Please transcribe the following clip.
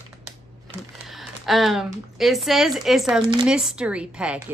It says it's a mystery package.